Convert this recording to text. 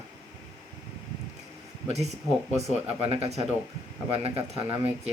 บทที่ 16 บทสวดอปัณณกชาดก Apaṇṇakaṭṭhānameke